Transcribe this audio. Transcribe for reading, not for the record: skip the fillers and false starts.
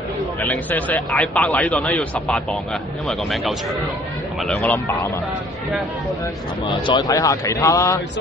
零零舍舍艾伯禮頓咧要18磅嘅，因為個名夠長，同埋兩個 number 啊嘛。咁啊，再睇下其他啦。